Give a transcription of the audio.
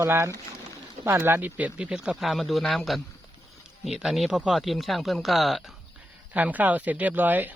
ร้าน บ้านร้านอีเป็ดพี่เพชรก็พามาดูน้ำกัน นี่ตอนนี้พ่อทีมช่างเพื่อนก็ ทานข้าวเสร็จเรียบร้อย